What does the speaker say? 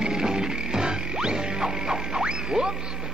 Whoops!